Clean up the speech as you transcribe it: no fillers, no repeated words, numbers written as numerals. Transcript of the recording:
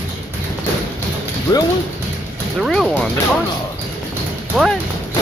Real one? The real one. The box. What?